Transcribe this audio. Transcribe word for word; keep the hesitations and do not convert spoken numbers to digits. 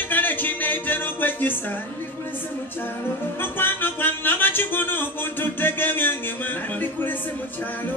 Kale kineetera okwejjusa. Mukwano gwange amaki guno oguntutteko ebyange maama.